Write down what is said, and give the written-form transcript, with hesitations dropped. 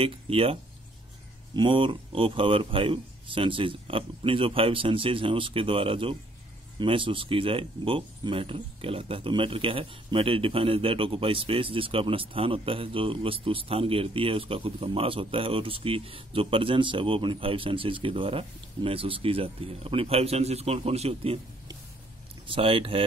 एक या more of our five senses, अपनी जो फाइव सेंसेस हैं उसके द्वारा जो महसूस की जाए वो मैटर कहलाता है। तो मैटर क्या है? Matter is defined as that occupy space, जिसका अपना स्थान होता है, जो वस्तु स्थान घेरती है उसका खुद का मास होता है और उसकी जो प्रेजेंस है वो अपनी फाइव सेंसेस के द्वारा महसूस की जाती है। अपनी फाइव सेंसेस कौन कौन सी होती हैं? साइट है।